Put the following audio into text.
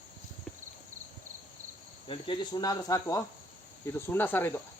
2 KG ಸುಣ್ಣ ಆದ್ರೆ ಸಾಕು. ಇದು ಸುಣ್ಣ ಸರ್ ಇದು.